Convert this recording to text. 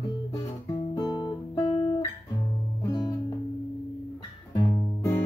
(no speech)